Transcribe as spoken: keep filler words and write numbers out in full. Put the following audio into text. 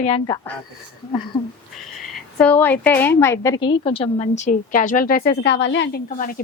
Priyanka. So అయితే మా ఇద్దరికి కొంచెం మంచి క్యాజువల్ డ్రెస్సెస్ కావాలి అంటే ఇంకా మనకి.